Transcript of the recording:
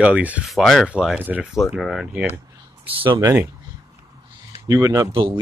All these fireflies that are floating around here. So many. You would not believe.